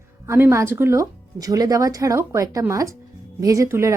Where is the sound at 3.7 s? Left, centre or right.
Right.